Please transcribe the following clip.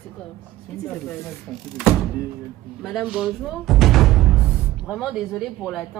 C'est quoi? Qu'est-ce qui se passe? Madame, bonjour. Vraiment désolée pour l'attente.